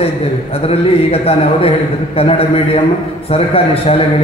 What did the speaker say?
ಇದ್ದೇವೆ. ಅದರಲ್ಲಿ ಈಗ ತಾನೇ ಅವರೇ ಹೇಳಿದರು, ಕನ್ನಡ ಮೀಡಿಯಂ ಸರ್ಕಾರಿ ಶಾಲೆಗಳಿಗೆ.